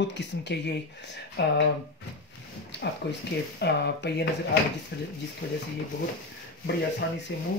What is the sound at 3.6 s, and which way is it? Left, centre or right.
Speech, left.